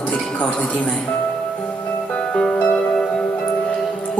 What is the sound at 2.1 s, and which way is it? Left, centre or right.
Music, left.